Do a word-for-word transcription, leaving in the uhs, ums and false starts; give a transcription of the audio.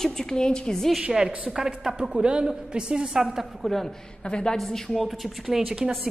Tipo de cliente que existe, Eric? Se o cara que está procurando precisa e sabe que está procurando. Na verdade, existe um outro tipo de cliente. Aqui na